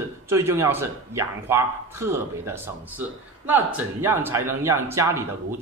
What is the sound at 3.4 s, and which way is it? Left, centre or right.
A man's voice, centre.